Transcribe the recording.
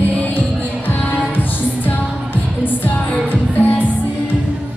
Maybe I should stop and start confessing.